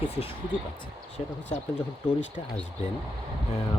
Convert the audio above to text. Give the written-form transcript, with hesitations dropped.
কিছু সুযোগ আছে, সেটা হচ্ছে আপনি যখন টুরিস্টে আসবেন।